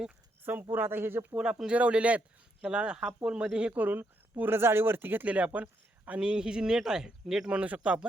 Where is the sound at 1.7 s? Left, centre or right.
Right.